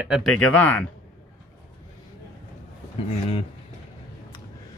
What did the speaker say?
A bigger van.